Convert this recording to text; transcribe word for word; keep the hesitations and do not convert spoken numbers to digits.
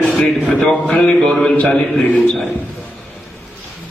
ప్రతి ఒక్కరిని గౌరవించాలి, ప్రేమించాలి.